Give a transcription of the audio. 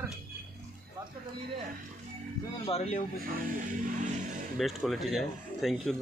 Best quality का है। Thank you.